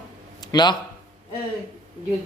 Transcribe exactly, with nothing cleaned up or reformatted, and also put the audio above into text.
เหรอ เอออยู่